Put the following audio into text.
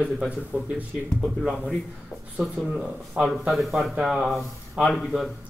Pe acel copil și copilul a murit. Soțul a luptat de partea albilor.